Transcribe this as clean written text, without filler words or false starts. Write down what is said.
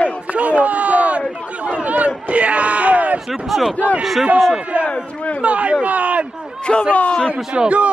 Come on! Yeah! Super sub, super sub. My man! Come on! Super sub.